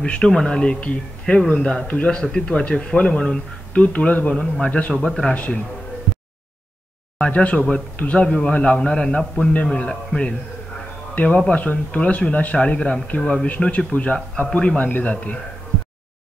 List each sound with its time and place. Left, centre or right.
0.0 s speech: left
5.3 s speech: left
7.2 s speech: left